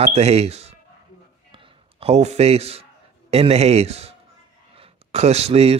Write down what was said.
Out the haze. Whole face in the haze. Kush sleeves.